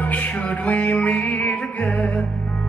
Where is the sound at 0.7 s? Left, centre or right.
Left.